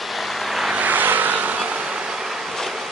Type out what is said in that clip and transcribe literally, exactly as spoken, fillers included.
(no speech)